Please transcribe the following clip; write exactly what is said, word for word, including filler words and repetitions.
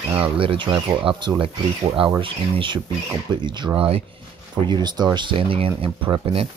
Uh, let it dry for up to like three, four hours, and it should be completely dry for you to start sanding it and prepping it.